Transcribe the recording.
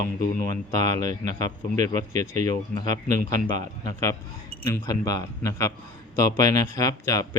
องดูนวลตาเลยนะครับ สมเด็จวัดเกศไชโยนะครับ 1,000 บาทนะครับ 1,000 บาทนะครับ ต่อไปนะครับจะเป็น